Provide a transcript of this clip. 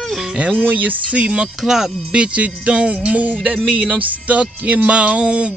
And when you see my clock, bitch, it don't move. That mean I'm stuck in my own.